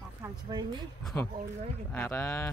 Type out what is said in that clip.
ខាងឆ្វេងនេះបងប្អូនអើយ ស្អាតណា។